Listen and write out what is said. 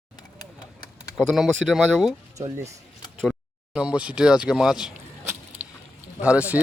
কত নম্বর সিটের মাছ বাবু? 40। 40 নম্বর সিটে আজকে মাছ, ধারের সিট।